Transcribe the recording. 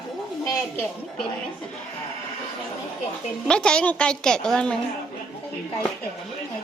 แม่แกะไม่เป็นไหม แม่แกะเป็น ไม่ใช้กรรไกรแกะได้ไหม ไก่แกะไม่ไง